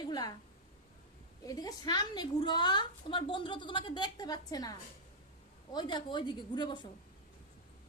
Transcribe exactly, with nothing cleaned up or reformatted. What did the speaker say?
এগুলা এদিকে সামনে ঘুরো, তোমার বন্ধুরা তো তোমাকে দেখতে পাচ্ছে না। ওই দেখো, ওইদিকে ঘুরে বসো।